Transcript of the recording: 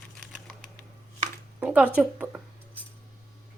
കുറച്ച് ഉപ്പ്.